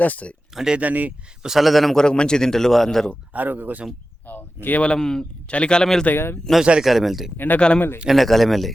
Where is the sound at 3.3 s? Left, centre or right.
Right.